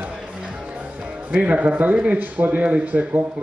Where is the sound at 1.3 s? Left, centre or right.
Right.